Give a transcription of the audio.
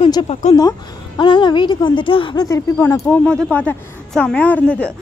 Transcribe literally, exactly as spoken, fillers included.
கொஞ்சம் பக்கம்தான். அதனால் நான் வீட்டுக்கு வந்துட்டு அப்புறம் திருப்பி போனேன். போகும்போது பார்த்தேன், செமையாக இருந்தது.